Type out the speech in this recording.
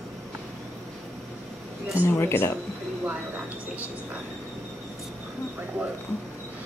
And then work it up. Pretty wild accusations about her. Like what?